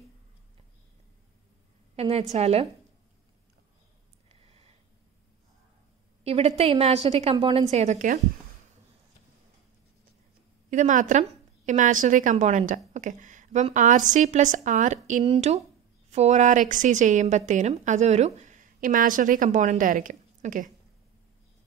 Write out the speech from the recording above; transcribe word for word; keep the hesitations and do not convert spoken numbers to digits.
എന്ന് വെച്ചാൽ ഇവിടുത്തെ ഇമാജിനറി കമ്പോണൻസ് ഏതൊക്കെയാണ്? ഇത് മാത്രം imaginary component. Okay, അപ്പം R C plus R into four R X C ചെയ്യുമ്പോഴത്തേനും അതൊരു ഇമാജിനറി കമ്പോണന്റ് ആയിരിക്കും. ഓക്കെ.